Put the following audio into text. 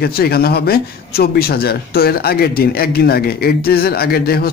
ক্ষেত্রে এখানে হবে 24,000। তো এর আগের দিন, একদিন আগে, 8 ডেজের আগের ডে।